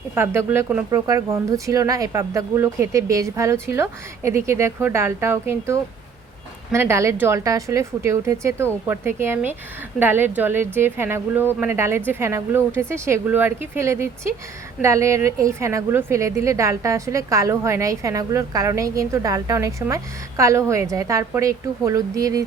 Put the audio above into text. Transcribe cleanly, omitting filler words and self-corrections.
এই পাবদাগুলোর কোনো প্রকার গন্ধ ছিল না, এই পাবদাগুলো খেতে বেশ ভালো ছিল। এদিকে দেখো ডালটাও কিন্তু মানে ডালের জলটা আসলে ফুটে উঠেছে। তো উপর থেকে আমি ডালের জলের যে ফেনাগুলো মানে ডালের যে ফেনাগুলো উঠেছে সেগুলো আর কি ফেলে দিচ্ছি। ডালের এই ফেনাগুলো ফেলে দিলে ডালটা আসলে কালো হয় না, এই ফেনাগুলোর কারণেই কিন্তু ডালটা অনেক সময় কালো হয়ে যায়। তারপরে একটু হলুদ দিয়ে দিচ্ছি।